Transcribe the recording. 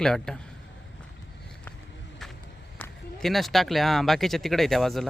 वाटतं तीनच टाकले. हां, बाकीच्या तिकडे आहे त्या बाजूला.